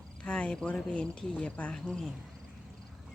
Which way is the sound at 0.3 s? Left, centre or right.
Centre.